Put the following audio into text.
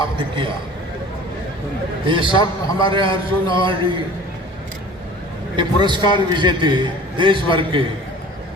प्राप्त किया। ये सब हमारे अर्जुन अवार्डी के पुरस्कार विजेते देश भर के।